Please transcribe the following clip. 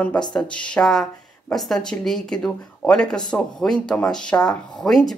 Bastante chá, bastante líquido. Olha que eu sou ruim em tomar chá, ruim de